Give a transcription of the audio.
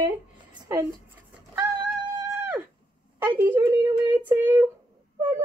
And Eddie's running away too. Run,